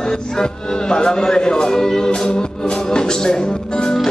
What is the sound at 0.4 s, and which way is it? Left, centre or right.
Speech, centre.